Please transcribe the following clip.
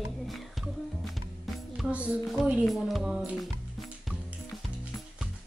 あ、すっごいリンゴの香り。